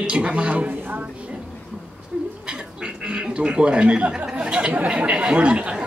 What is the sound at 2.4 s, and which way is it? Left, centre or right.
Duck, centre.